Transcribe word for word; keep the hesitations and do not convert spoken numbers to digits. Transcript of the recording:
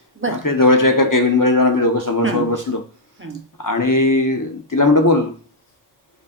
बरं. आमच्या जवळच्या एका केबिनमध्ये जाऊन आम्ही दोघं समोर समोर बसलो हं. आणि तिला म्हटलं, बोल.